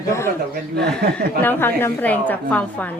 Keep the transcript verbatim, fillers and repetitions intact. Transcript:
น้ำพักน้ำแรงจากความฝัน